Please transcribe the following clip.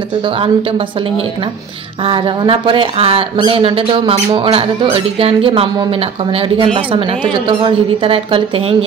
ᱱᱤᱛᱚᱜ ᱫᱚ ᱟᱨ ᱢᱤᱫᱴᱟᱝ ᱵᱟᱥᱟ ᱞᱤᱧ ᱦᱮᱡ ᱟᱠᱟᱱᱟ᱾ ᱟᱨ ᱚᱱᱟ ᱯᱚᱨᱮ ᱟᱨ ᱢᱟᱱᱮ ᱱᱚᱰᱮ ᱫᱚ ᱢᱟᱢᱚ ᱚᱲᱟᱜ ᱨᱮᱫᱚ ᱟᱹᱰᱤ ᱜᱟᱱ ᱜᱮ ᱢᱟᱢᱚ ᱢᱮᱱᱟᱜ ᱠᱚᱣᱟ, ᱢᱟᱱᱮ ᱟᱹᱰᱤ ᱜᱟᱱ ᱵᱟᱥᱟ ᱢᱮᱱᱟᱜᱼᱟ᱾ ᱛᱚ ᱡᱚᱛᱚ ᱦᱚᱲ ᱦᱤᱨᱤ ᱛᱟᱨᱟᱭᱮᱫ ᱠᱚᱣᱟᱞᱮ ᱛᱮᱦᱮᱧ ᱜᱮ᱾